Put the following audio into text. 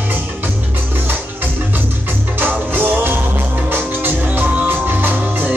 I walk down.